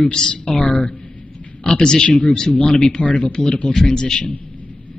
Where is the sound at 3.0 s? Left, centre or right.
Left.